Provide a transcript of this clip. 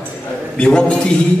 بوقته.